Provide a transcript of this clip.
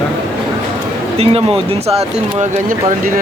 Tingnan mo, dun sa atin mga ganyan, parang di na.